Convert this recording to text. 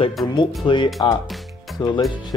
Like remote play app. So let's